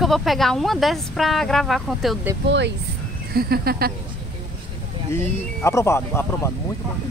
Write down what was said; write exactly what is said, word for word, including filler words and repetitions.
Eu vou pegar uma dessas pra gravar conteúdo depois. E aprovado, aprovado, muito bom.